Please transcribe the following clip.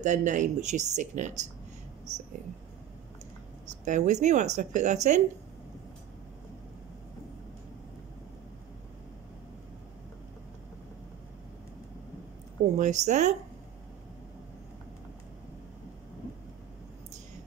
Their name, which is Cygnet. So just bear with me whilst I put that in. Almost there.